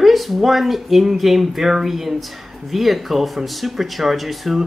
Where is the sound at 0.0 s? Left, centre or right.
Centre.